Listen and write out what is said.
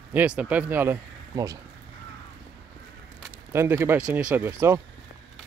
Nie jestem pewny, ale może. Tędy chyba jeszcze nie szedłeś, co?